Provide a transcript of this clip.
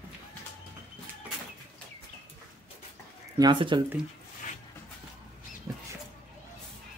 यहाँ से चलते हैं।